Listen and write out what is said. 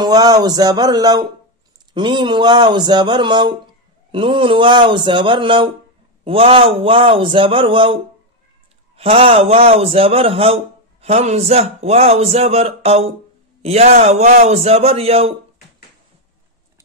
वाव ज़बर लौ, meme वाव ज़बर मौ, नून वाव ज़बर नौ, वाव वाव ज़बर वौ, हा वाव ज़बर हौ, हमज़ा वाव ज़बर औ, या वाव ज़बर यौ।